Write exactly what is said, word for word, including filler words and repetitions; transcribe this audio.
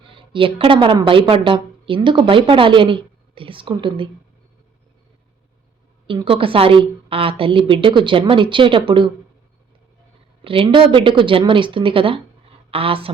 ఎక్కడ మనం భయపడ్డాం, ఎందుకు భయపడాలి అని తెలుసుకుంటుంది. ఇంకొకసారి ఆ తల్లి బిడ్డకు జన్మనిచ్చేటప్పుడు రెండో బిడ్డకు జన్మనిస్తుంది కదా, ఆ.